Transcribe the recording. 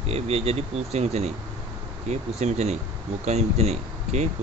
Okey, biar jadi pusing macam ni. Okey, pusing macam ni, bukan macam ni. Okey.